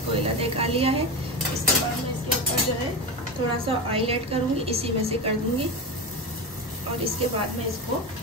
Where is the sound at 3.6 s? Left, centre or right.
Centre.